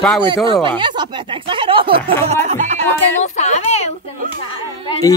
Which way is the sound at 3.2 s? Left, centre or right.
Left.